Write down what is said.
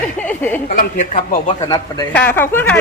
กำลังเผ็ดครับบอกว่าถนัดประเด ค่ะ ขอบคุณค่ะ